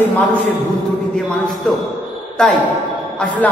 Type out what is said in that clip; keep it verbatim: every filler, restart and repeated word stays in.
মানুষের ভুল ত্রুটি দিয়ে মানুষ তো, তাই আসলে।